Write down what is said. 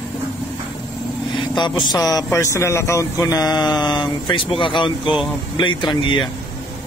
Tapos sa personal account ko ng Facebook account ko, Blade Trangia.